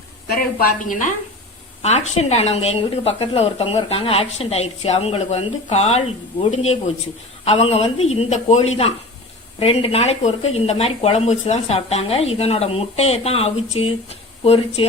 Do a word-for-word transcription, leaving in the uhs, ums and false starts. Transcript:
பிறகு பார்த்தீங்கன்னா ஆக்சிடென்ட் ஆனவங்க, எங்கள் வீட்டுக்கு பக்கத்தில் ஒருத்தவங்க இருக்காங்க, ஆக்சிடென்ட் ஆயிடுச்சு. அவங்களுக்கு வந்து கால் ஒடிஞ்சே போச்சு. அவங்க வந்து இந்த கோழி தான் ரெண்டு நாளைக்கு ஒருக்க இந்த மாதிரி குழம்பு வச்சு தான் சாப்பிட்டாங்க. இதனோட முட்டையை தான் அவிச்சு பொரிச்சு.